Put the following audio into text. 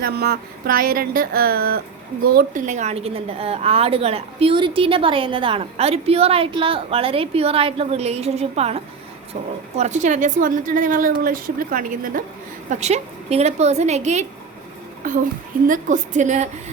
അമ്മ, പ്രായ രണ്ട് ഗോട്ടിനെ കാണിക്കുന്നുണ്ട്, ആടുകളെ. പ്യൂരിറ്റീനെ പറയുന്നതാണ്. ആ ഒരു പ്യുവറായിട്ടുള്ള, വളരെ പ്യുവറായിട്ടുള്ള റിലേഷൻഷിപ്പാണ്. സോ കുറച്ച് ചലഞ്ചസ് വന്നിട്ടുണ്ട് നിങ്ങളുടെ റിലേഷൻഷിപ്പിൽ കാണിക്കുന്നുണ്ട്. പക്ഷേ നിങ്ങളുടെ പേഴ്സൺ എഗെയിൻ ഇന്ന് ക്വസ്റ്റ്യന്.